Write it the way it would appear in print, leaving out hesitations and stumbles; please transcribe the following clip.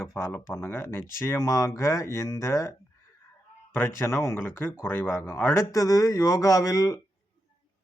Follow பண்ணுங்கள். நிச்சயமாக இந்த பிரச்சனை உங்களுக்கு குறைவாகும். அடுத்தது யோகாவில்.